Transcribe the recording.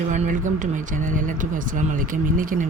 Welcome to my channel. எல்லாத்துக்கும் அஸ்ஸலாமு அலைக்கும். இன்றைக்கி என்ன